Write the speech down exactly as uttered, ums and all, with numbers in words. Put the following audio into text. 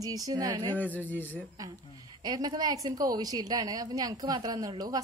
ജീഷ് എന്നാണ്. സുജീഷ്. ആ, ഏട്ടനൊക്കെ vaccine Covishield ആണ്. അപ്പൊ ഞങ്ങക്ക് മാത്രമേ തന്നുള്ളൂ.